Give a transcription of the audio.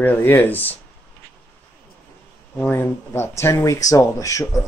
Really is. Only about 10 weeks old,